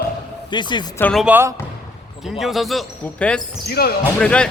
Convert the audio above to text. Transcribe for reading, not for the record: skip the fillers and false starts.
This is turnover. 김기훈 선수 good 패스. 마무리해줘야.